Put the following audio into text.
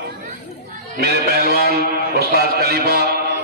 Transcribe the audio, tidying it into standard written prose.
मेरे पहलवान उस्ताद खलीफा।